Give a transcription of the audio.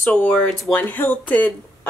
Swords, one hilted.